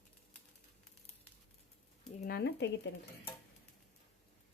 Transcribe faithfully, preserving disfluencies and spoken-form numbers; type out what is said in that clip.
ಈಗ ನಾನು ತೆಗಿತೇನೆ ರೀ.